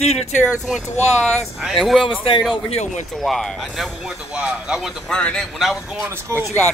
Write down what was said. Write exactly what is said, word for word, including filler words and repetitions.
Cedar Terrace went to Wise, and whoever stayed over here went to Wise. I never went to Wise. I went to Burnett when I was going to school. But you got.